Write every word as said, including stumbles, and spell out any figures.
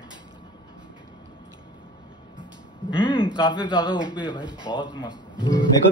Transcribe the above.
हम्म काफी ज्यादा ओपी है भाई, बहुत मस्त। मेरे को।